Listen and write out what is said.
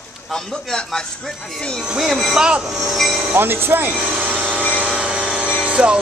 I'm looking at my script here. I seen William's father on the train. So.